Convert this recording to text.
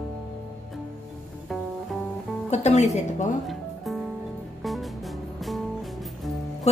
கொத்தமல்லி சேர்த்துப்போம்.